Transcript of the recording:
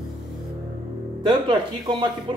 Tanto aqui como aqui por